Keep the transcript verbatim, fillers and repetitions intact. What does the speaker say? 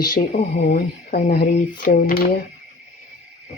Огонь, хай нагріється олія.